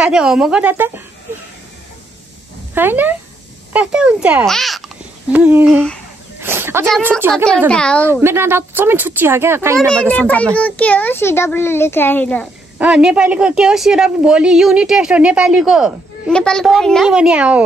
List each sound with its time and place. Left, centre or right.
0.0 s a child's voice: centre
2.7 s a child's voice: centre